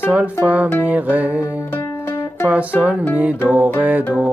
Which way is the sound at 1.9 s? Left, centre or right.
Left.